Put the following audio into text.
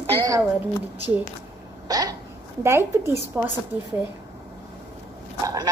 இருந்துச்சு. Diabetes positive.